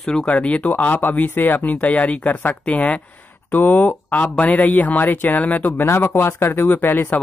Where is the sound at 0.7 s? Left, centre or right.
Left.